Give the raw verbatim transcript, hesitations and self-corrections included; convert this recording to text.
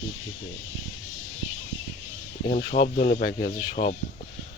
এখানে সব ধরনের পাখি আছে, সব।